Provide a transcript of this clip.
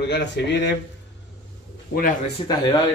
Porque ahora se vienen unas recetas de bagre.